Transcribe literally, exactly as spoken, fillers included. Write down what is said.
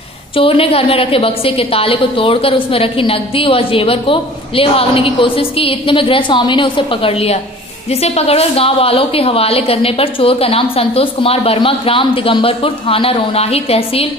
चोर ने घर में रखे बक्से के ताले को तोड़कर उसमें रखी नकदी व जेवर को ले भागने की कोशिश की। इतने में गृह स्वामी ने उसे पकड़ लिया, जिसे पकड़कर गांव वालों के हवाले करने पर चोर का नाम संतोष कुमार वर्मा, ग्राम दिगंबरपुर, थाना रोनाही, तहसील।